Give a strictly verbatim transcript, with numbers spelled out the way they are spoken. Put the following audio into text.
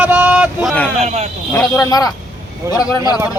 जोरा जोरात मारा, जोरा जोरात मारा.